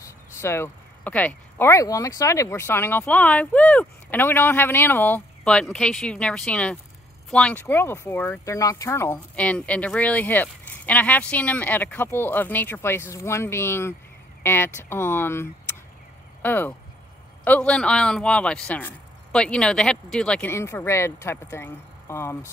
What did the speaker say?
So, okay. All right, well, I'm excited. We're signing off live. Woo! I know we don't have an animal, but in case you've never seen a flying squirrel before, they're nocturnal and they're really hip. And I have seen them at a couple of nature places, one being at, Oatland Island Wildlife Center. But, you know, they have to do like an infrared type of thing.